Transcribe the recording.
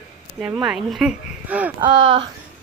Never mind.